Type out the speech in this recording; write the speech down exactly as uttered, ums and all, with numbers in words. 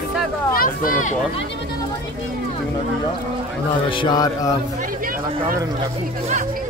Il domo è qua. Di una via. Another shot of E la camera in una cupola.